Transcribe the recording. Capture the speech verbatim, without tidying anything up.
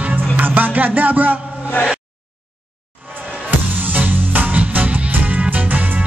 Abacadabra.